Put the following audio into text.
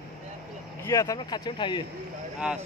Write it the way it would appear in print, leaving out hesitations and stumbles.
गिया, थारमाने खाथियावनो थायो।